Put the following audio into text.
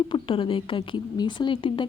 ಪುಟ್ಟ ಹೃದಯಕ್ಕಾಗಿ ಮೀಸಲಿಟ್ಟಿದ್ದ.